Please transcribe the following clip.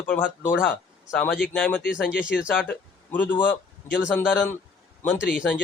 प्रभात लोढा, सामाजिक न्यायमंत्री संजय शिरसाट, मृद व जलसंधारण मंत्री संजय.